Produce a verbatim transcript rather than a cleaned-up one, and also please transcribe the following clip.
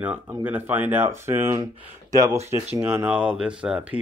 You know, I'm gonna find out soon. Double stitching on all this uh, P.